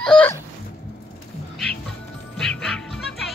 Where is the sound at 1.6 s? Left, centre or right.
Centre.